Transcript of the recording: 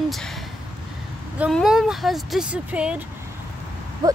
The mum has disappeared, but